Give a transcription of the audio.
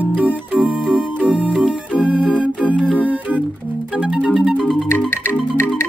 (no speech)